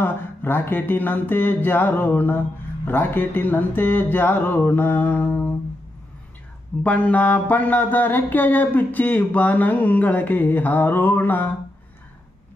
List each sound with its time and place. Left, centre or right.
0.0 s mantra: left
6.8 s mantra: left